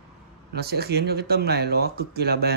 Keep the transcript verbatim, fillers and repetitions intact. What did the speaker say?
Nó sẽ khiến cho cái tâm này nó cực kỳ là bền.